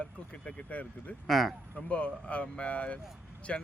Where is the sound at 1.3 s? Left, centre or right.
Centre.